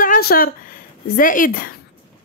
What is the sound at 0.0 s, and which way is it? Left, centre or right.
Speech, left.